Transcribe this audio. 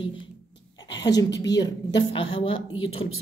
حجم كبير دفعة هواء يدخل.